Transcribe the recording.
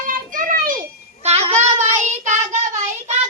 यायचं नाही. का ग बाई, का ग बाई, का?